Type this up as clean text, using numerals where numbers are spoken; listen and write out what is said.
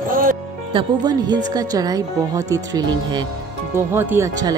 Tapovan hills का चढ़ाई बहुत ही थ्रिलिंग है, बहुत ही अच्छा।